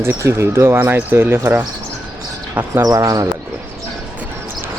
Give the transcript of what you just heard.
যে কি ভিডিও বানাইতে হইলে পরা আপনার বানানো লাগবে।